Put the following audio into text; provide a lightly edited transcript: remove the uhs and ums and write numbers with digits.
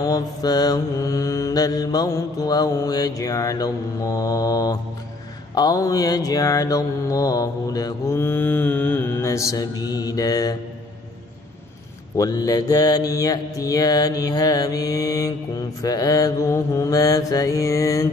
يتوفاهن الموت أو يجعل الله لهن سبيلا. واللذان يأتيانها منكم فآذوهما فإن.